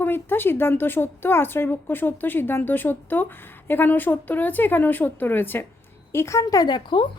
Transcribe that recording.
মিথ্যা, সিদ্ধান্ত সত্য, আশ্রয়বাক্য সত্য, সিদ্ধান্ত সত্য, এখানেও সত্য রয়েছে, এখানেও সত্য রয়েছে। এখানটায় দেখো।